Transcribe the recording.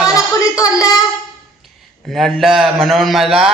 मला कुणी तोडलं? नडलं म्हणून मला.